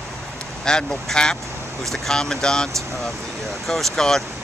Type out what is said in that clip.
Admiral Papp, who's the commandant of the Coast Guard.